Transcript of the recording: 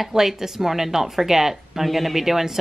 Late this morning, don't forget. I'm going to be doing some